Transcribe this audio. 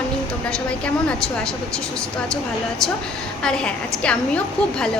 Morning, তোমরা সবাই কেমন আছো? আশা করছি সুস্থ আছো, ভালো আছো। আর হ্যাঁ, আজকে আমিও খুব ভালো।